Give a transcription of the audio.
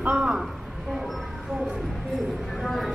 R 4 4 2 9.